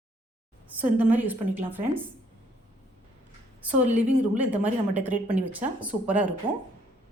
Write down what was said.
So இந்த மாதிரி use பண்ணிக்கலாம் friends. So living ரூமில் இந்த மாதிரி நம்ம டெக்கரேட் பண்ணி வச்சா சூப்பராக இருக்கும்.